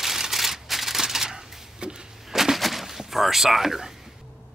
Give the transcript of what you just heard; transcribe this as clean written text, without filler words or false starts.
For our cider.